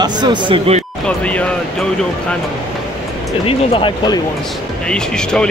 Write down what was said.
So sugoi. Got the Dodo panel. Yeah, these are the high quality ones. Yeah, you should totally.